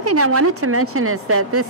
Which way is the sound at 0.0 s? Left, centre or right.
Right.